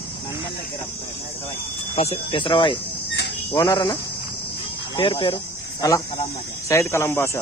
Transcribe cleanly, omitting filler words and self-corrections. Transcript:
Pesaravayi. Owner అన్న పేరు? సైద్ కలాం బాషా.